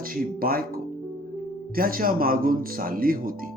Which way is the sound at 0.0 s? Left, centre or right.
Right.